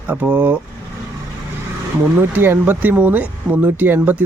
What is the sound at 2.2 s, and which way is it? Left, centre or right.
Speech, right.